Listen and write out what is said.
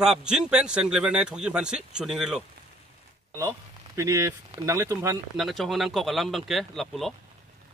Prapjin pen sand gravel nangthokji aphansi choningrilo. Hello, pini nanglitum aphan nangchohang nangkok alam abangke lapulo.